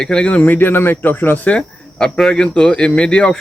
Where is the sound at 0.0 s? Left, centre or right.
Centre; by 1.4 s left.